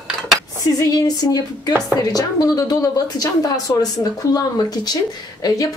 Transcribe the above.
Size yenisini yapıp göstereceğim. Bunu da dolaba atacağım. Daha sonrasında kullanmak için.